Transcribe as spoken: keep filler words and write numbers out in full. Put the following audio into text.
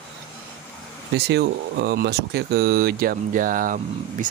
Ini sih uh, masuknya ke jam-jam bisa.